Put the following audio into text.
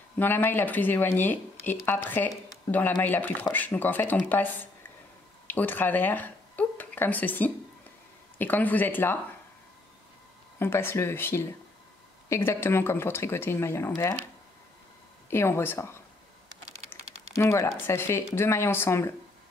Dans la maille la plus éloignée et après dans la maille la plus proche. Donc en fait on passe au travers, comme ceci. Et quand vous êtes là, on passe le fil exactement comme pour tricoter une maille à l'envers et on ressort. Donc voilà, ça fait deux mailles ensemble.